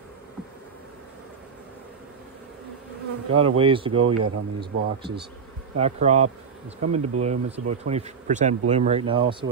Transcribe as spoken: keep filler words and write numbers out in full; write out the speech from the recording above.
Got a ways to go yet on these boxes. That crop is coming to bloom. It's about twenty percent bloom right now, so.